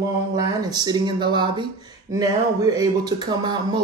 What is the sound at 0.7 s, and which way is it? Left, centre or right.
Speech, centre.